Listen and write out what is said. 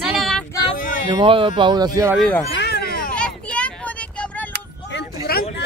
No le hagas caso. Ni modo, Paul, así es la vida. Es tiempo de que abra los ojos.